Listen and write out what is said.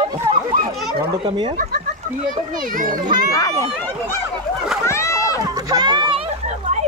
Want to come here?